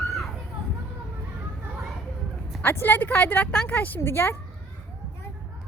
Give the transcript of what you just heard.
Atilla hadi kaydıraktan kay şimdi gel.